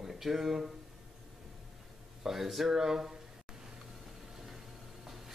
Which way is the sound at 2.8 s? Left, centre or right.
Centre.